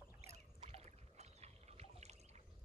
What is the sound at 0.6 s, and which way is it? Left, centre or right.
Rowboat, centre.